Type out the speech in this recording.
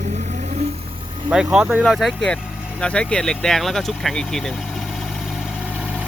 ใบค้อนตัวนี้เราใช้เกรดเหล็กแดงแล้วก็ชุบแข็งอีกทีหนึ่ง